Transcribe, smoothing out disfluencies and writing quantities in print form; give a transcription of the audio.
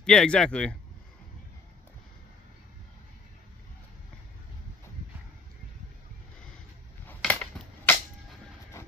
Yeah, exactly.